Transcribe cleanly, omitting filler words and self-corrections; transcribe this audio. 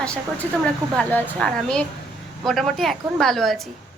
আশা করছি তোমরা খুব ভালো আছো, আর আমি মোটামুটি এখন ভালো আছি।